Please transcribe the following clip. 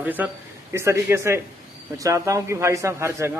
Sir. इस तरीके से मैं चाहता हूं कि भाई साहब हर जगह।